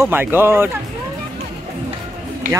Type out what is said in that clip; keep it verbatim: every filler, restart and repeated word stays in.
Oh my God.